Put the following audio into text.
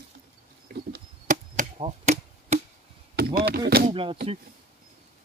Je crois. Je vois un peu trouble là-dessus.